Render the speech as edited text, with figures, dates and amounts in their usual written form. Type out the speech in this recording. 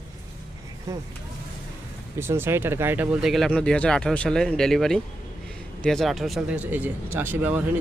হ্যাঁ, পিছন সাইড। আর গাড়িটা বলতে গেলে আপনার 2018 সালে ডেলিভারি, 2018 সাল থেকে এই যে চাষে ব্যবহার হয়নি।